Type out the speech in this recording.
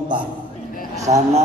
Sana.